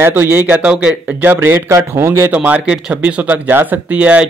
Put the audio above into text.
मैं तो यही कहता हूँ कि जब रेट कट होंगे तो मार्केट 2600 तक जा सकती है।